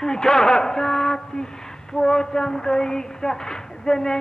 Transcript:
Κάτι που όταν το είχα δεν.